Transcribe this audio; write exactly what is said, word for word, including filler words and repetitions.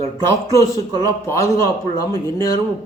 டாக்டர்ஸுக்கெல்லாம் பாதுகாப்பு இல்லாமல் எந்நேரமும்.